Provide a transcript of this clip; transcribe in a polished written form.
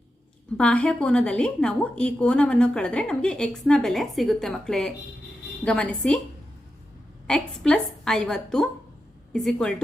ಬಾಹ್ಯ ಕೋನದಲ್ಲಿ ನಾವು ಈ ಕೋನವನ್ನು ಕಳೆದ್ರೆ ನಮಗೆ ಎಕ್ಸ್ನ ಬೆಲೆ ಸಿಗುತ್ತೆ ಮಕ್ಕಳೇ. ಗಮನಿಸಿ, X plus 50 is equal to.